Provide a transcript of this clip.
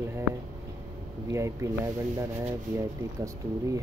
है, VIP lavender है, VIP कस्तूरी।